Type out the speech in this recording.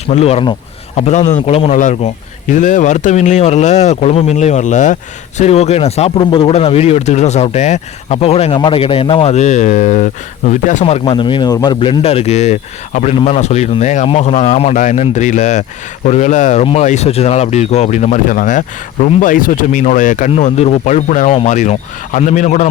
Smell வரணும். அப்போ தான் அந்த குழம்பு நல்லாயிருக்கும். இதில் வறுத்த மீன்லேயும் வரல, குழம்பு மீன்லேயும் வரல. சரி ஓகே, நான் சாப்பிடும்போது கூட நான் வீடியோ எடுத்துக்கிட்டு தான் சாப்பிட்டேன். அப்போ கூட எங்கள் அம்மாட்ட கேட்டேன், என்னம்மா அது வித்தியாசமாக இருக்குமா அந்த மீன், ஒரு மாதிரி பிளெண்டாக இருக்குது அப்படின்ற மாதிரி நான் சொல்லிட்டு இருந்தேன். எங்கள் அம்மா சொன்னாங்க, ஆமாண்டா என்னன்னு தெரியல, ஒரு வேளை ரொம்ப ஐஸ் வச்சதுனால அப்படி இருக்கோ அப்படின்ற மாதிரி சொன்னாங்க. ரொம்ப ஐஸ் வச்ச மீனோட கண் வந்து ரொம்ப பழுப்பு நிறமாக மாறிடும். அந்த மீனை கூட.